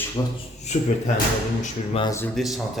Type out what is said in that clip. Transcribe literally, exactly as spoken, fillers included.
Super təmir edilmiş bir mənzildir. Sanitar.